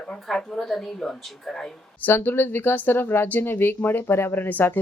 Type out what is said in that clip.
પણ ખાતમુહૂર્ત અને લોન્ચિંગ કરાયું. સંતુલિત વિકાસ તરફ રાજ્યને વેગ મળે, પર્યાવરણની સાથે.